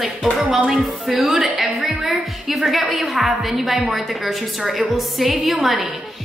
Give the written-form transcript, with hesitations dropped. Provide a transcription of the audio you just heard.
Like overwhelming food everywhere. You forget what you have, then you buy more at the grocery store. It will save you money.